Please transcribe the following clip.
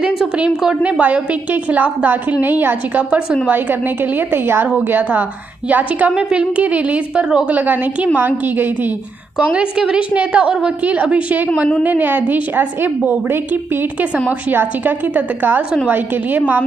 दिन supreme court ने biopic के खिलाफ दाखिल नई याचिका पर सुनवाई करने के लिए तैयार हो गया था। याचिका में फिल्म की रिलीज पर रोक लगाने की मांग की गई थी। कांग्रेस के वरिष्ठ नेता और वकील अभिषेक मनु ने न्यायाधीश SA Bobde की पीठ के समक्ष याचिका की तत्काल सुनवाई के लिए।